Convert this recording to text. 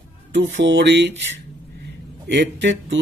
2 4 is 8, 2.